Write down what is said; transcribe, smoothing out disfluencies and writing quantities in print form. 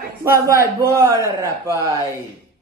Mas vai embora, rapaz.